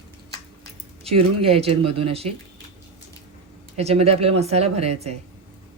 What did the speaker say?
चिरून घ्यायचे मधून अशी. ह्याच्यामध्ये आपल्याला मसाला भरायचा आहे.